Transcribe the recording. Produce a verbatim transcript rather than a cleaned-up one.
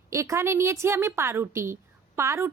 এখানে নিয়েছি আমি পাউরুটি। পাউরুটি।